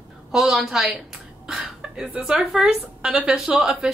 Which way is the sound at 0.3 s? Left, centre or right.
Centre.